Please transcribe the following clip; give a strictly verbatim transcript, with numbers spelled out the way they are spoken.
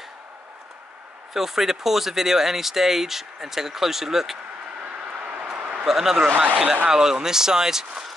Feel free to pause the video at any stage and take a closer look. But another immaculate alloy on this side.